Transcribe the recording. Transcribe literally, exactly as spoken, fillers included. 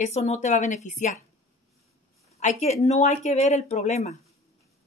Eso no te va a beneficiar. Hay que, no hay que ver el problema.